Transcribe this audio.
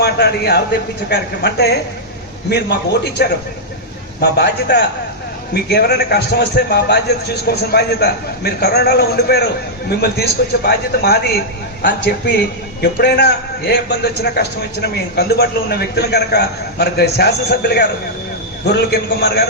మాట్లాడి ఆరు తెప్పించే కార్యక్రమం అంటే మీరు మాకు ఓటు ఇచ్చారు, మా బాధ్యత. మీకు ఎవరైనా కష్టం వస్తే మా బాధ్యత చూసుకోవాల్సిన బాధ్యత. మీరు కరోనాలో ఉండిపోయారు, మిమ్మల్ని తీసుకొచ్చే బాధ్యత మాది అని చెప్పి ఎప్పుడైనా ఏ ఇబ్బంది వచ్చినా కష్టం వచ్చినా మేము అందుబాటులో ఉన్న వ్యక్తులు కనుక మరి శాసనసభ్యులు గారు గొర్రెల కిరణ్ కుమార్ గారు.